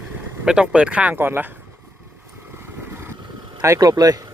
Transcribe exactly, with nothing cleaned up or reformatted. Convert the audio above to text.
ไม่ต้องเปิดข้างก่อนละ ไถกลบเลย